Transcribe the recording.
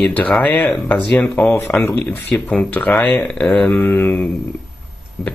3, basierend auf Android 4.3.